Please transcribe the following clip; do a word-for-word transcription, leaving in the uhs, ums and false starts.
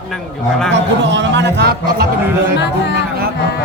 นั่งอยู่ข้างล่าง ขอบคุณผอมากนะครับต้อนรับเป็นดีเลยขอบคุณมากนะครับ